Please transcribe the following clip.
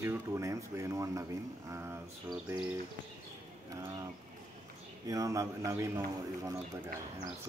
Give you two names, Venu and Naveen. So they, Naveen is one of the guy. So.